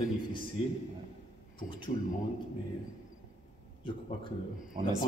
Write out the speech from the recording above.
Difficile pour tout le monde, mais je crois que On